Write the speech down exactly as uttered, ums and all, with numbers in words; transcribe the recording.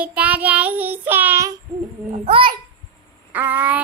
আহিছে। ঐ।